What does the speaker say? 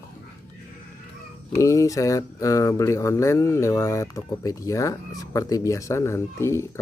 Ini saya beli online lewat Tokopedia. Seperti biasa nanti.